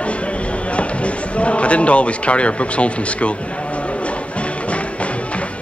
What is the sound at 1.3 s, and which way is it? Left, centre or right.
Speech, left.